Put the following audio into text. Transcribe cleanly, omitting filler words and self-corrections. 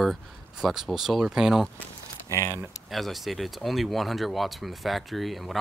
Flexible solar panel. And as I stated, it's only 100 watts from the factory. And what